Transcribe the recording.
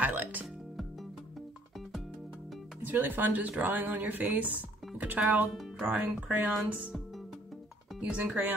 Highlight. It's really fun just drawing on your face, like a child drawing crayons, using crayons.